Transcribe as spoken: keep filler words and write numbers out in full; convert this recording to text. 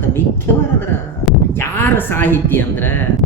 ಮಿಕ್ಕವರದ್ರ. ಯಾರ ಸಾಹಿತಿ ಅಂದ್ರೆ?